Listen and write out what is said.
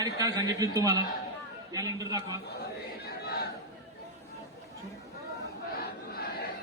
तारीख काय सांगितली तुम्हाला? कॅलेंडर दाखवा.